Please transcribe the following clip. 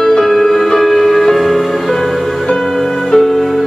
(no speech)